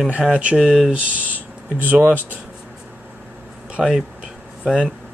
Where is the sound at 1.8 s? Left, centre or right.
Right.